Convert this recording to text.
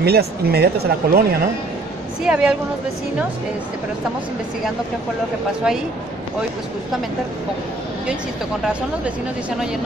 Familias inmediatas a la colonia, ¿no? Sí, había algunos vecinos, pero estamos investigando qué fue lo que pasó ahí. Hoy, pues justamente, yo insisto, con razón los vecinos dicen, oye, no.